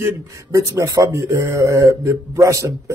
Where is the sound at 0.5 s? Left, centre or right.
Right.